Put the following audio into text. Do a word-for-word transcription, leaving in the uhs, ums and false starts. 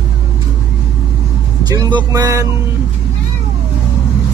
Jim Bookman.